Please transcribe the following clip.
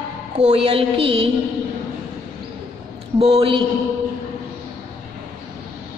कोयल की बोली।